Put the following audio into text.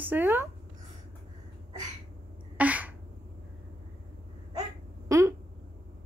어요? 아. 응?